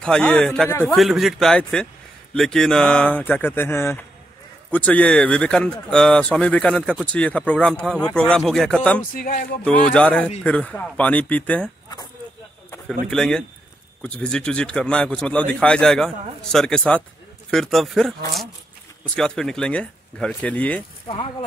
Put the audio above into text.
था ये क्या कहते हैं, फील्ड विजिट पे आए थे, लेकिन क्या कहते हैं कुछ ये विवेकानंद, स्वामी विवेकानंद का कुछ ये था प्रोग्राम था, वो प्रोग्राम हो गया खत्म। तो जा रहे हैं, फिर पानी पीते हैं, फिर निकलेंगे, कुछ विजिट विजिट करना है, कुछ मतलब दिखाया जाएगा सर के साथ, फिर तब फिर उसके बाद फिर निकलेंगे घर के लिए।